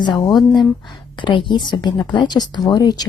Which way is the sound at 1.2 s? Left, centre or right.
Left.